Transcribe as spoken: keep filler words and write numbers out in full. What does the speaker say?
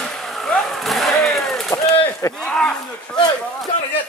Hey! Hey! Gotta get